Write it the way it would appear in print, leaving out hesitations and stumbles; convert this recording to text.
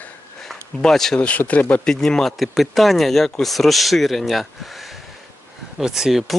Бачили, що треба піднімати питання якось розширення оцієї.